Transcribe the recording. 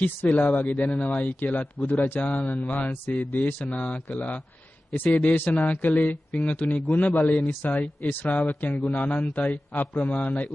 හිස් වෙලා වගේ දැනෙනවයි කියලත් බුදුරජාණන් වහන්සේ දේශනා කළා. එසේ දේශනා කළේ පින්වතුනි ගුණ බලය නිසායි. ඒ ශ්‍රාවකයන්ගේ ගුණ අනන්තයි, අප්‍රමාණයි.